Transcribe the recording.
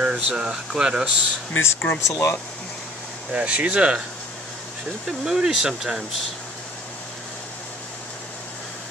There's GLaDOS. Miss Grumps a lot. Yeah, she's a bit moody sometimes.